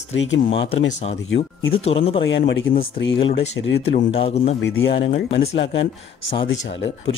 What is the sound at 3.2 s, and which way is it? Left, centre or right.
Speech, left.